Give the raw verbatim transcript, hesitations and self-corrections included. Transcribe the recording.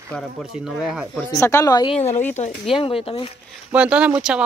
Para por si no ves, por si... Sácalo ahí en el hoyito. Bien, voy también. Bueno, entonces mucha.